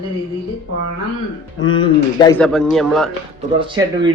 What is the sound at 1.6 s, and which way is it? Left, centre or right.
Speech, left.